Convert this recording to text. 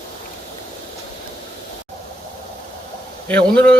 예, 오늘은.